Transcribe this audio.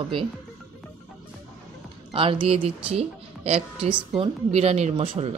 হবে। আর দিয়ে দিচ্ছি 1 স্পুন বিরিয়ানির মশলা।